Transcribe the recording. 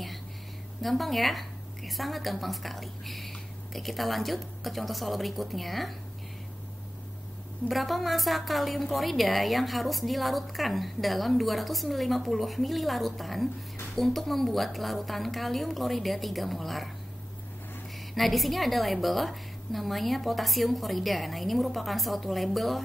Gampang ya? Oke, sangat gampang sekali. Oke, kita lanjut ke contoh soal berikutnya. Berapa massa kalium klorida yang harus dilarutkan dalam 250 ml larutan untuk membuat larutan kalium klorida 3 molar? Nah, di sini ada label namanya potasium klorida. Nah, ini merupakan suatu label